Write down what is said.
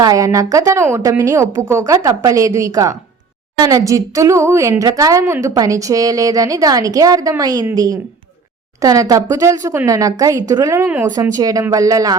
నక్క తన ఓటమిని ఒప్పుకోక తప్పలేదు ఇక. తన జిత్తులు ఎండ్రకాయ ముందు పనిచేయలేదని దానికే అర్థమయ్యింది. తన తప్పు తెలుసుకున్న నక్క ఇతరులను మోసం చేయడం వల్ల.